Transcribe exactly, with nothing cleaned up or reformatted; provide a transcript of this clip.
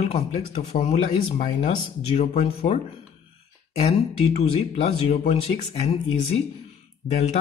Complex, the formula is minus zero point four N T two G plus zero point six N E G delta.